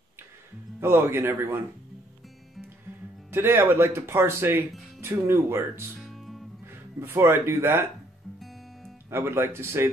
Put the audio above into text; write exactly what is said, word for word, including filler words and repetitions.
Hello again, everyone. Today I would like to parse two new words. Before I do that, I would like to say